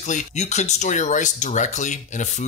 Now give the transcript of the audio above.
You could store your rice directly in a food